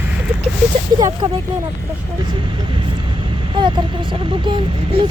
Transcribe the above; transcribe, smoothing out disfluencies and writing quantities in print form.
Bir dakika bekleyin arkadaşlar. Evet arkadaşlar, bugün.